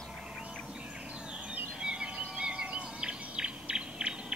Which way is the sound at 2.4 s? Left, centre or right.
Right.